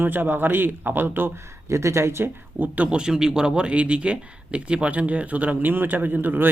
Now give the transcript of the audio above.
নিম্নচাপ আকারেই আপাতত যেতে চাইছে উত্তর পশ্চিম দিক বরাবর। এই দিকে দেখতেই পাচ্ছেন যে সুতরাং নিম্নচাপে কিন্তু রয়েছে।